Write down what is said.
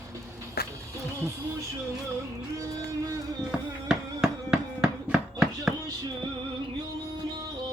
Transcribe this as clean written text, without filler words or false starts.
Unutmuşum ömrümü, harcamışım yoluna.